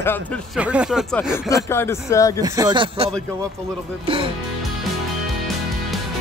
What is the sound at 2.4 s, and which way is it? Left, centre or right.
Speech, centre.